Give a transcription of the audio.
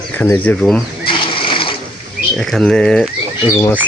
এখানে যে রুম, এখানে রুম আছে।